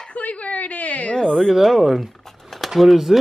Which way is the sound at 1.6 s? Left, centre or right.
Centre.